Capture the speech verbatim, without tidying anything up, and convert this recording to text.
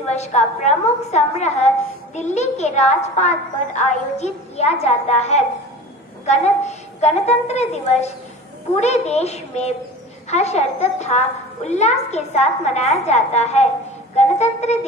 दिवस का प्रमुख समारोह दिल्ली के राजपथ पर आयोजित किया जाता है। गण गणतंत्र दिवस पूरे देश में हर्ष तथा उल्लास के साथ मनाया जाता है। गणतंत्र।